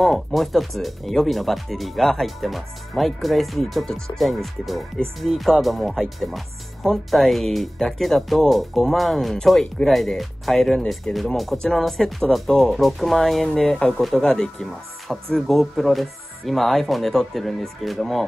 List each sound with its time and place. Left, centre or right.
0.0 s speech: centre
11.1 s speech: centre
11.8 s speech: centre
15.1 s speech: centre